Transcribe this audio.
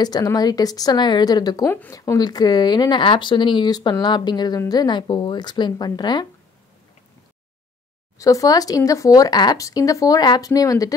அந்த மாதிரி டெஸ்ட்ஸ் எல்லாம் எழுதுறதுக்கும் உங்களுக்கு என்னென்ன ஆப்ஸ் வந்து நீங்கள் யூஸ் பண்ணலாம் அப்படிங்கிறது வந்து நான் இப்போது எக்ஸ்பிளைன் பண்ணுறேன். ஸோ ஃபர்ஸ்ட் இந்த 4 ஆப்ஸ்மே வந்துட்டு.